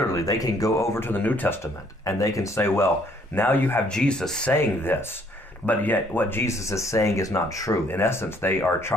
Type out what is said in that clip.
They can go over to the New Testament and they can say, well, now you have Jesus saying this, but yet what Jesus is saying is not true. In essence, they are